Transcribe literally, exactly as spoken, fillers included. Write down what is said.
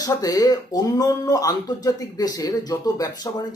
সাথে অন্য অন্য আন্তর্জাতিক দেশের যত ব্যবসা বাণিজ্য।